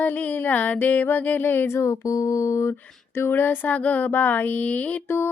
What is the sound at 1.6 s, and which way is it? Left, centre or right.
Speech, left.